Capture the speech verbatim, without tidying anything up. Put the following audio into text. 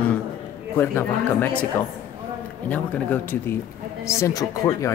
Cuernavaca, Mexico. And now we're gonna go to the central courtyard.